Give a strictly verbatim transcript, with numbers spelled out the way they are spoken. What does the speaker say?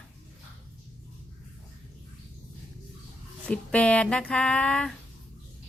สิบแปดนะคะ